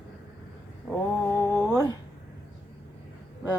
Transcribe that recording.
โอ้ย